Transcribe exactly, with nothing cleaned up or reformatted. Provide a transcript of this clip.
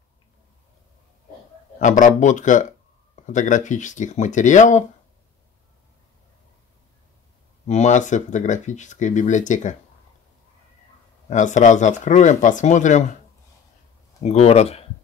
Обработка фотографических материалов. Масса фотографическая библиотека. А сразу откроем, посмотрим город.